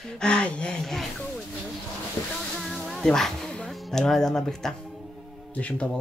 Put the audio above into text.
Ai, ai, ai. Tai va, dar viena diena baigta. 10 valandų.